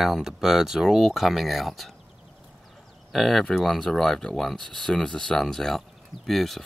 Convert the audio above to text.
The birds are all coming out. Everyone's arrived at once as soon as the sun's out. Beautiful.